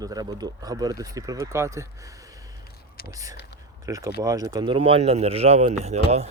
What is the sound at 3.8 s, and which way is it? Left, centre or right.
Speech, centre.